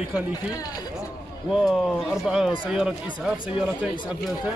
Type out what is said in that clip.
ميكانيكي وأربع سيارات إسعاف، سيارتين إسعافتان.